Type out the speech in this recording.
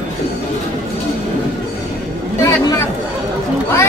お願いします。